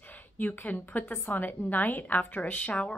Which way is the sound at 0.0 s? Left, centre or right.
Left.